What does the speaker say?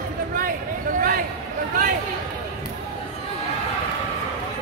To the right, the right, the right.